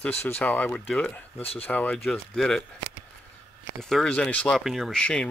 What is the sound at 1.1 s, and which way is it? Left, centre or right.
Speech, left.